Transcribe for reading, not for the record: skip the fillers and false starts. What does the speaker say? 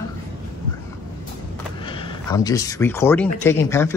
I'm just recording, taking pamphlets.